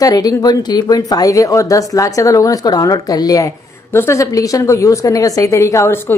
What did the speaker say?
का rating point 3.5 है और 10 लाख से ज़्यादा लोगों ने इसको डाउनलोड कर लिया है। दोस्तों इस एप्लीकेशन को यूज़ करने का सही तरीका और इसको